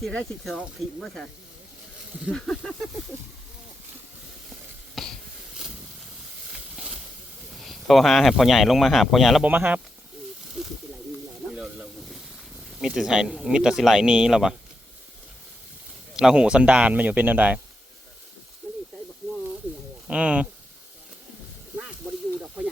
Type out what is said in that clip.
สิได้สิเถาะถิ่มว่าซะ โทรหาให้พ่อใหญ่ลงมาฮับ พ่อใหญ่ลาวบ่มาฮับ มีแต่สิไล่หนีแล้ววะ ลาวฮู้สันดานมันอยู่เป็นแนวใด มันนิสัยบักหมอนี่แหละ มากบ่ได้อยู่ดอก พ่อใหญ